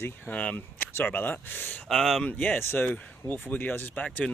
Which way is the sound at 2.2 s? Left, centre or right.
Left.